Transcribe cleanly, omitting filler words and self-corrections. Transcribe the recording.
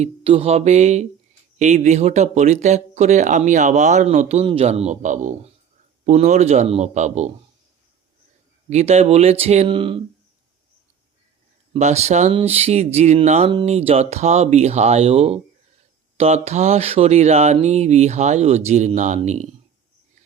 মৃত্যু হবে, এই দেহটা পরিত্যাগ করে আমি আবার নতুন জন্ম পাব, পুনর্জন্ম পাব। গীতায় বলেছেন, বাসাংসি জীর্ণানি যথা বিহায় তথা শরীরানি বিহায় জীর্ণানি।